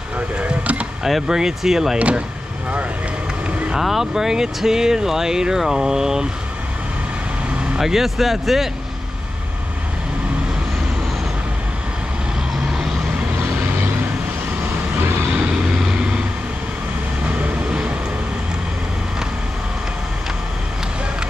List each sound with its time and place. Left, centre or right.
0.4 s a sound: right
1.2 s speech: centre
2.0 s speech: right
3.8 s speech: centre
7.8 s speech: centre
15.7 s vehicle: centre
17.2 s vehicle: right